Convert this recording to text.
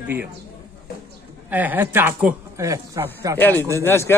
Bio. E, tako. E, tako. Jeli, znaš.